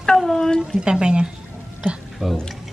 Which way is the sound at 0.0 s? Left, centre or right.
Centre.